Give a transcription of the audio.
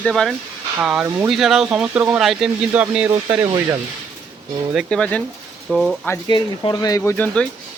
পারেন। আর মুড়ি ছাড়াও সমস্ত রকমের আইটেম কিন্তু আপনি এই রোস্টারে হয়ে যাবে। তো দেখতে পাচ্ছেন। তো আজকের ইনফরমেশন এই পর্যন্তই।